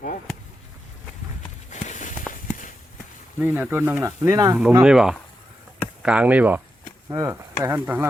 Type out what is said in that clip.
นี่นะตัวหนึ่งนะนี่นะ มุมนี่บ่ กลางนี่บ่ เออไปหันทาง